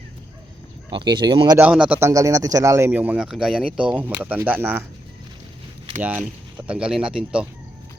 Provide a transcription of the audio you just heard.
Okay, so yung mga dahon na tatanggalin natin sa lalim, yung mga kagaya nito, matatanda na. Yan, tatanggalin natin to.